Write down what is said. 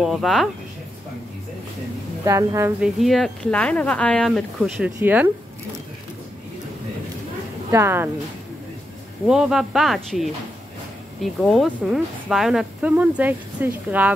Uova. Dann haben wir hier kleinere Eier mit Kuscheltieren. Dann Uova Baci. Die großen, 265 Gramm.